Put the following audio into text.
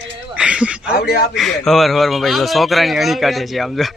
હવાર હવારમાં ભાઈ જો છોકરાની અણી કાઢે છે આમ જો.